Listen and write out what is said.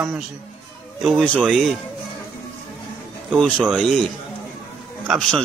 Monchè. E pwofesè w ye? E pwofesè w ye? K ap chanje.